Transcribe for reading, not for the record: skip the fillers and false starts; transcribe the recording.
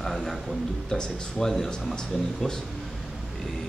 A la conducta sexual de los amazónicos.